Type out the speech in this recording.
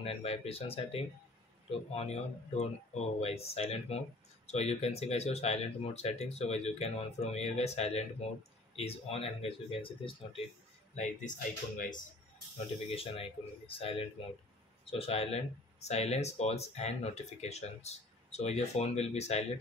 And vibration setting to on your don't, oh guys, silent mode. So you can see guys your silent mode setting. So guys, you can on from here guys, silent mode is on, and guys you can see this like this icon guys, notification icon, silent mode. So silence calls and notifications. So your phone will be silent.